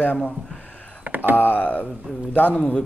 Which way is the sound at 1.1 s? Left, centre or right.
Right.